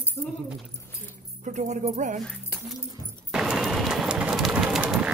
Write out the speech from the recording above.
Krypto want to go run?